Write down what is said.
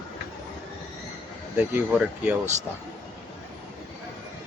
দেখি উপরের কি অবস্থা।